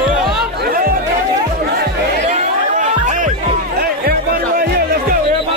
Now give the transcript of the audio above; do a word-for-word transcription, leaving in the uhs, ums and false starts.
Hey, hey, everybody right here, let's go, everybody.